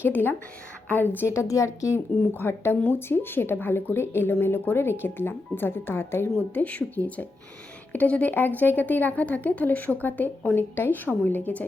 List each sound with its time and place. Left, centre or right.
0.0 s speech: left
1.3 s a woman's voice: left
2.3 s speech: left
6.5 s speech: left